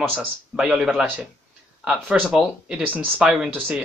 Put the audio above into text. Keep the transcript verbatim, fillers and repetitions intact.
Mosas by Oliver Laxe. Uh, first of all, it is inspiring to see.